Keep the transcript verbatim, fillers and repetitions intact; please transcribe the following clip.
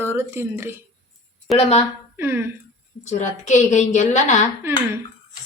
ಅವರು ತಿಂದ್ರಿ. ಹೇಳಮ್ಮ. ಹ್ಮ್. ಚೂರು ಅದಕ್ಕೆ ಈಗ ಹಿಂಗೆಲ್ಲನ. ಹ್ಮ್.